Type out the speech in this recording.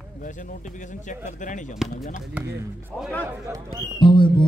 वैसे notification check करते रहनी चाहिए ना।